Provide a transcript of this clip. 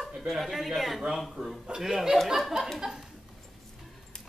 Hey, Ben, I think you got your ground crew. Yeah, right?